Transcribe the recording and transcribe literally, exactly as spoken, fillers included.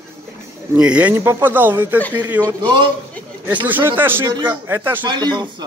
Не, я не попадал в этот период. Но если что, это ошибка. Это ошибка была.